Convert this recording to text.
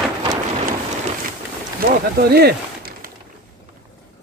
Bo, khato ni.